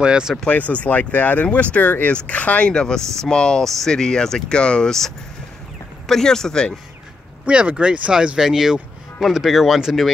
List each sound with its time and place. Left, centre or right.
0.0 s speech: centre
0.5 s speech: left
2.7 s speech: centre
6.0 s speech: centre
7.4 s speech: right